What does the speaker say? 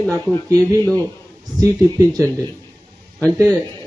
నాకు కేవీలో సీట్ ఇప్పించండి అంటే.